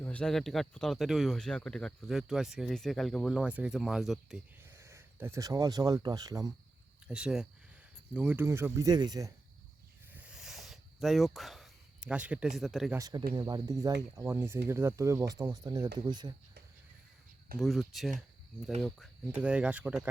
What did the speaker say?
ভাষা কাটি কাটবো তাড়াতাড়ি, ওই ভাষা কাটি কাটবো। যেহেতু আজকে গেছে, কালকে বললাম আজকে গেছে মাছ ধরতে, তাই আজকে সকাল সকাল একটু আসলাম। এসে লুঙ্গি টুঙ্গি সব ভিজে গেছে। যাই হোক, ঘাস কেটেছি, তাড়াতাড়ি ঘাস কেটে নিয়ে বাড়ির দিকে যাই। আবার নিচে কেটে যেতে হবে, বস্তা মস্তা নিয়ে যেতে কইছে, বই রুচ্ছে। যাই হোক, কিন্তু যাই ঘাস কটা।